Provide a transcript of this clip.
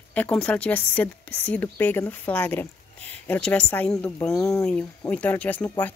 É como se ela tivesse sido pega no flagra. Ela estivesse saindo do banho, ou então ela estivesse no quarto.